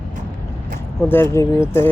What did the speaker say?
ওদের রিভিউতে।